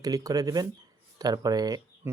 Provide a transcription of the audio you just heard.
Click করে দেবেন। তারপরে।